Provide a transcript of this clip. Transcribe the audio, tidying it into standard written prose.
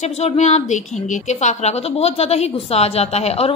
Episode में आप देखेंगे कि फाखरा को तो बहुत ज्यादा ही गुस्सा आ जाता है और।